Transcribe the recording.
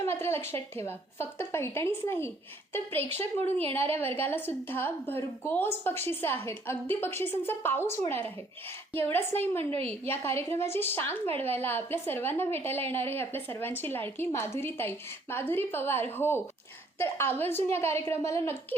मात्र लक्षात ठेवा, फक्त पैठणीच नाही तर प्रेक्षक म्हणून येणाऱ्या वर्गाला सुद्धा भरघोस बक्षिसं आहेत. अगदी बक्षिसांचा पाऊस होणार आहे. एवढंच नाही मंडळी, या कार्यक्रमाची शान वाढवायला आपल्या सर्वांना भेटायला येणार आहे आपल्या सर्वांची लाडकी माधुरी ताई, माधुरी पवार. हो, तर आवर्जून या कार्यक्रमाला नक्की.